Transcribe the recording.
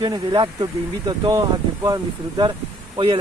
Del acto que invito a todos a que puedan disfrutar hoy a